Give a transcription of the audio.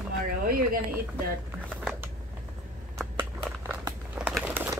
Tomorrow, you're gonna eat that.